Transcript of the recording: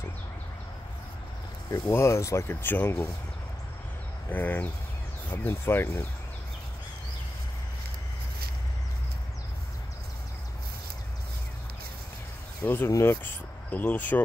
It was like a jungle, and I've been fighting it. Those are nooks, the little short